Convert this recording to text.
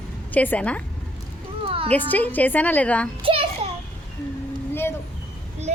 చేశానా? గెస్ట్ చేయి, చేశానా లేదా? లేదు.